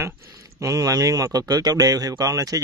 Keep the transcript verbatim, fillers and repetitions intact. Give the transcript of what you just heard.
Nhưng mà nhưng mà cử chỗ đều thì bà con nên sử dụng.